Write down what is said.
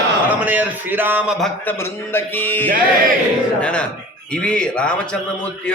పలమనేరు శ్రీరామ భక్త బృందకి. ఇవి రామచంద్రమూర్తి.